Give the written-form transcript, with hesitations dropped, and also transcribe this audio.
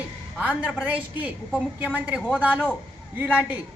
ఆంధ్రప్రదేశ్కి ఉప ముఖ్యమంత్రి హోదాలో ఇలాంటి